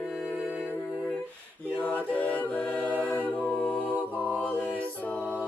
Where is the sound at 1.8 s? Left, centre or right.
Centre.